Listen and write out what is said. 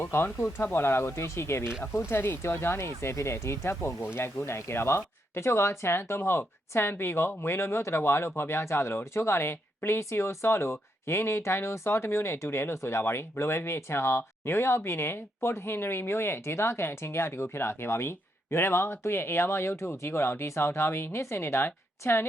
ခေါင်းတစ်ခုထွက်ပေါ်လာတာကိုတွေ့ရှိခဲ့ပြီးအခုထက်ထိကြော်ကြားနေဆဲဖြစ်တဲ့ဒီဓာတ်ပုံကိုရိုက်ကူးနိုင်ခဲ့တာပါ။တချို့ကချန်သို့မဟုတ်ချန်ပီကိုမြွေလိုမျိုးသတ္တဝါလို့ဖော်ပြကြသလိုတချို့ကလည်းပလီစီယိုဆော့လိုရင်းနေဒိုင်နိုဆောတစ်မျိုးနဲ့တူတယ်လို့ဆိုကြပါတယ်။ဘယ်လိုပဲဖြစ်ဖြစ်ချန်ဟာနယူးယောက်ပြည်နယ် Port Henry မြို့ရဲ့ဒေသခံအထင်ကရတခုဖြစ်လာခဲ့ပါပြီ။မြို့ထဲမှာသူ့ရဲ့ဧရာမရုပ်ထုကြီးကိုတောင်တည်ဆောက်ထားပြီးနှစ်စဉ်နှစ်တိုင်းချန်